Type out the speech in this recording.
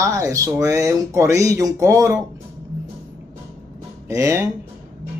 Eso es un corillo, un coro. ¿Eh?